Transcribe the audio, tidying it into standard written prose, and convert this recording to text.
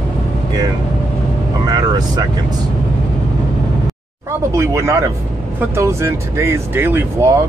in a matter of seconds. Probably would not have put those in today's daily vlog.